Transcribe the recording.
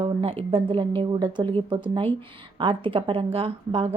ఉన్న ఇబ్బందులన్నీ కూడా తొలగిపోతున్నాయి. ఆర్థిక పరంగా బాగా.